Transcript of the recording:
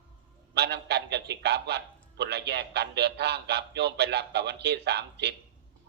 มานำกันก็สิกลับวัดพุ้นละ แยกกันเดินทางกลับ โยมไปรับกับวันที่ 30